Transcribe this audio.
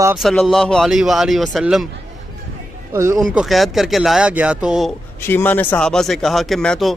आप सल्लल्लाहु अलैहि वसल्लम उनको कैद करके लाया गया तो शीमा ने सहाबा से कहा कि मैं तो।